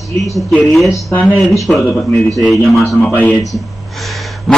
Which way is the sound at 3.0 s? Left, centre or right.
Left.